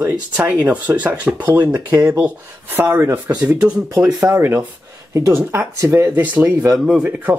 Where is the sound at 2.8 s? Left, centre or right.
Right.